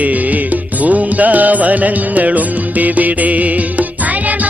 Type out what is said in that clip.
പൂങ്കാവനങ്ങളുണ്ടിവിടെ. പരമ.